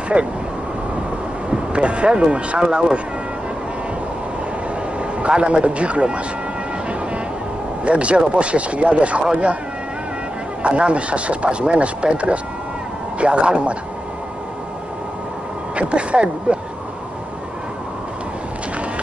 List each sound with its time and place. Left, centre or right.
0.1 s speech: right
1.5 s speech: right
4.9 s a man's voice: right
7.8 s speech: right
10.6 s speech: right
15.7 s speech: right